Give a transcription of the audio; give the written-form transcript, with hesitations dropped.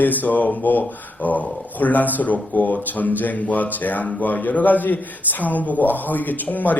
뭐 혼란스럽고 전쟁과 재앙과 여러 가지 상황을 보고 아, 이게 종말이.